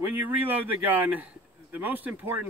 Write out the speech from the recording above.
When you reload the gun, the most important